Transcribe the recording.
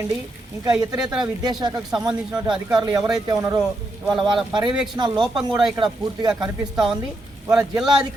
ఇంకా ఇతరేతర విద్యాశాఖకు సంబంధించినటువంటి అధికారులు ఎవరైతే ఉన్నారో వాళ్ళ పర్యవేక్షణ లోపం కూడా ఇక్కడ పూర్తిగా కనిపిస్తూ ఉంది. వాళ్ళ జిల్లా.